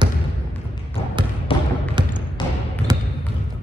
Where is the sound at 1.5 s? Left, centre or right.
Centre.